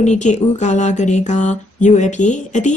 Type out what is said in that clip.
နီခေတ်ဦးကာလကတည်းက မြို့အဖြစ်အသိ